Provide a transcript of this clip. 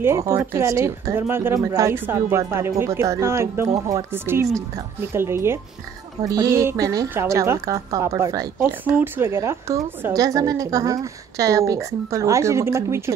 बहुत टेस्टी होता है। गर्मा गर्म राइस आप देख पा रहे होंगे कितना एकदम बहुत ही टेस्टी था, निकल रही है। और ये एक मैंने चावल का पापड़ फ्राई किया और फ्रूट्स वगैरह। तो जैसा मैंने कहा, चाहे आप एक सिंपल रोटी और मक्खन भी।